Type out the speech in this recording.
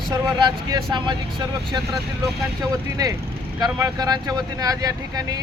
सर्व राजकीय, सामाजिक सर्व क्षेत्रातील लोकांच्या वतीने, करमाळकरांच्या वतीने आज या ठिकाणी.